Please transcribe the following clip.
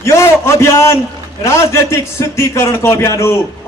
यो अभियान राजनैतिक शुद्धिकरणको अभियान हो।